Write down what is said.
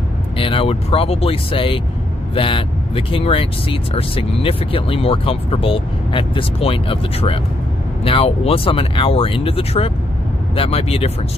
And I would probably say that the King Ranch seats are significantly more comfortable at this point of the trip. Now, once I'm an hour into the trip, that might be a different story.